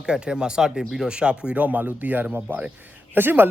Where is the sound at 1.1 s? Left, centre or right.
Right.